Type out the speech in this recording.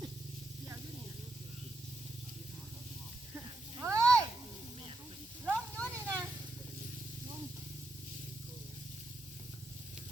เฮ้ย ลงอยู่นี่นะ